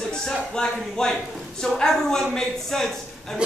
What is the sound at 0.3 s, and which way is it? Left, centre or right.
A woman's voice, centre.